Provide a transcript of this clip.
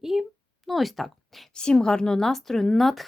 І, ну, ось так. Всім гарного настрою, натхнення.